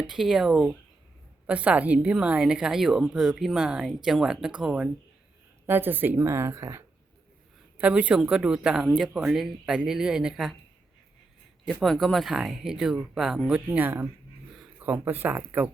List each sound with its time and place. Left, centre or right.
0.1 s speech: centre
5.6 s a woman's voice: right
7.8 s speech: centre
11.6 s speech: centre
13.7 s speech: right